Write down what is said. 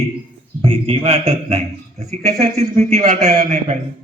भीती वाटत नाही. तशी कशाचीच भीती वाटायला नाही पाहिजे.